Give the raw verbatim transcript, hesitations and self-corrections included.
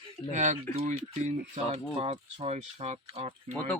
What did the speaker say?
এক দুই তিন চার পাঁচ ছয় সাত আট নয়।